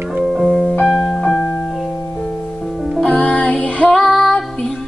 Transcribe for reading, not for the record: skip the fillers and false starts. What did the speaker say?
I have been.